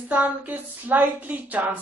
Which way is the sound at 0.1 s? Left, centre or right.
Centre.